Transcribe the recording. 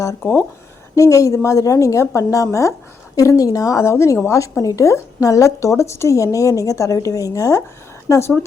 இருக்கும். நீங்கள் இது மாதிரிலாம் நீங்கள் பண்ணாமல் இருந்தீங்கன்னா, அதாவது நீங்கள் வாஷ் பண்ணிவிட்டு நல்லா தொடச்சிட்டு எண்ணெயை நீங்கள் தடவிட்டு வைங்க. நான் சுடு.